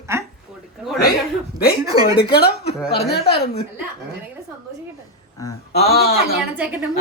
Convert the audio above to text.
കൊടുക്കണം പറഞ്ഞേട്ടായിരുന്നു. അല്ല, അങ്ങനെ ഇങ്ങനെ സന്തോഷിക്കട്ടെ. ആ. കല്യാണ ചെക്കന്റെ.